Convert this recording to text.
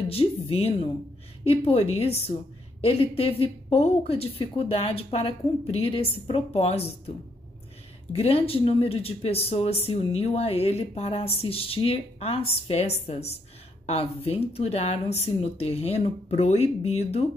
Divino e por isso ele teve pouca dificuldade para cumprir esse propósito. Grande número de pessoas se uniu a ele para assistir às festas. Aventuraram-se no terreno proibido.